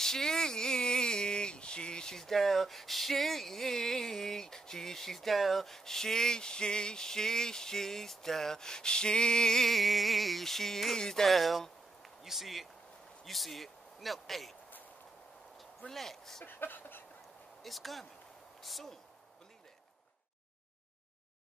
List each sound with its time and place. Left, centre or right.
0.0 s speech: centre
2.1 s speech: centre
9.7 s music: centre
11.0 s speech: centre
11.2 s music: centre
12.0 s a sound: centre
13.2 s speech: centre
15.9 s speech: centre
16.4 s a sound: left
17.6 s music: centre
18.6 s speech: centre